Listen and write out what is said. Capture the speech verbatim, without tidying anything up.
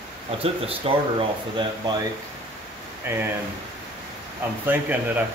I took the starter off of that bike, and I'm thinking that I